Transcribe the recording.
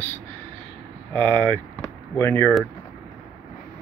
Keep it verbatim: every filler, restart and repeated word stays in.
Uh, when you're